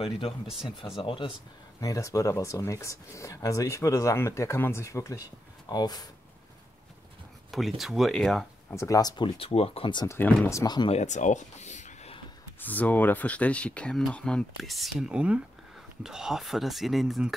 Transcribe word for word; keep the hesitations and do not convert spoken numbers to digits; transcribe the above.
Weil die doch ein bisschen versaut ist. Nee, das wird aber so nix. Also ich würde sagen, mit der kann man sich wirklich auf Politur eher, also Glaspolitur konzentrieren. Und das machen wir jetzt auch. So, dafür stelle ich die Cam nochmal ein bisschen um und hoffe, dass ihr diesen